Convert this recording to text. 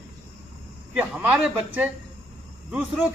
कि हमारे बच्चे दूसरों।